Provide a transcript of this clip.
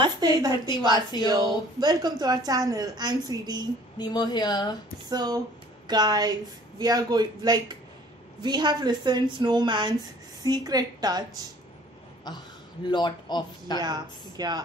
Namaste Dharti Vasiyo. Welcome to our channel. I'm CD. Nemo here. So guys, we are going, like, we have listened Snowman's Secret Touch a lot of times. Yeah.